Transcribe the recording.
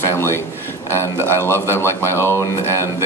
Family, and I love them like my own, and.